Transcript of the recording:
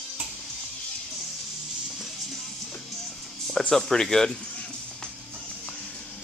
Lights up pretty good.